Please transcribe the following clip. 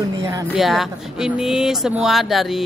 Ya, ini semua dari